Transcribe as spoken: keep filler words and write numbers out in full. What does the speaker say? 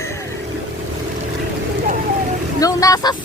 Nung nasa.